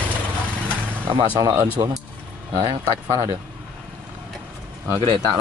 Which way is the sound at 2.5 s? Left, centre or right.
Right.